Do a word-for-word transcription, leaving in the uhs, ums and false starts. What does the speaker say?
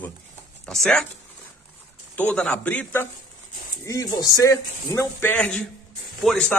Tá certo? Toda na brita. E você não perde por estar